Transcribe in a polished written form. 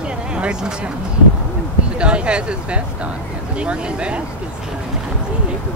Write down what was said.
Emergency. The dog has his vest on. He has his working vest.